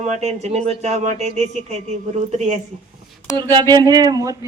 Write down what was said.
માટે અને જમીન બચાવવા માટે દેશી ખેતી ઉપર ઉતર્યા છીએ. દુર્ગાબેન હે મોરબી.